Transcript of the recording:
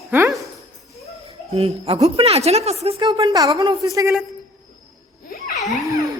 हां, अगं पण अचानक कसं कसं काय? पण बाबा पण ऑफिसला गेलेत.